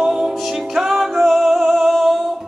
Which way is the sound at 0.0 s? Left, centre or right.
Centre.